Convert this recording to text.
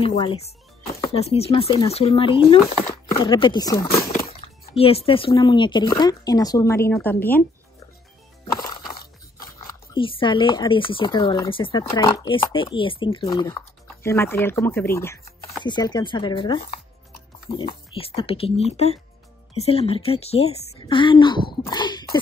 Iguales. Las mismas en azul marino, de repetición. Y esta es una muñequerita en azul marino también. Y sale a 17 dólares. Esta trae este y este incluido. El material como que brilla. Si se alcanza a ver, ¿verdad? Miren, esta pequeñita es de la marca Guess. Ah, no.